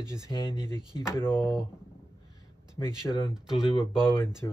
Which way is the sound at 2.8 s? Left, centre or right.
Centre.